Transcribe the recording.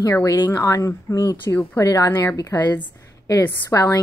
Here waiting on me to put it on there because it is swelling.